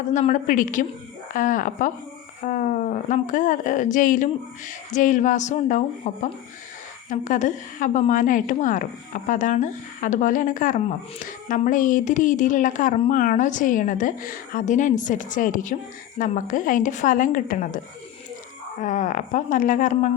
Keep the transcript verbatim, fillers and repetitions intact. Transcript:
അത് നമ്മളെ പിടിക്കും. അപ്പോൾ നമുക്ക് ജയിലും ജയിൽവാസവും ഉണ്ടാവും. ഒപ്പം നമുക്കത് അപമാനമായിട്ട് മാറും. അപ്പം അതാണ്, അതുപോലെയാണ് കർമ്മം. നമ്മൾ ഏത് രീതിയിലുള്ള കർമ്മമാണോ ചെയ്യണത് അതിനനുസരിച്ചായിരിക്കും നമുക്ക് അതിന്റെ ഫലം കിട്ടണത്. അപ്പോൾ നല്ല കർമ്മങ്ങൾ.